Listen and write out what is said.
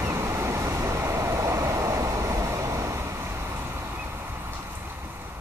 (no speech)